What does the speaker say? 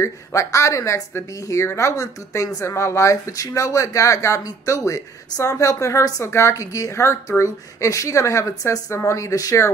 Like, I didn't ask to be here, and I went through things in my life, but you know what? God got me through it. So I'm helping her so God can get her through, and she's going to have a testimony to share.